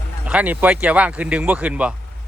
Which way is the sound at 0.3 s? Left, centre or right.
Centre.